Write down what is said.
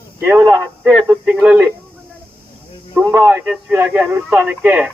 ಕೇವಲ 10 ತಿಂಗಳಲ್ಲಿ ತುಂಬಾ ಯಶಸ್ವಿಯಾಗಿ ಅನುಷ್ಠಾನಕ್ಕೆ.